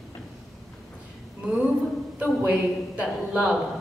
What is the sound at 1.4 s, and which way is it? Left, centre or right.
A woman's voice, centre.